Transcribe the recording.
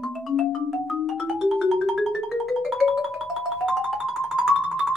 (no speech)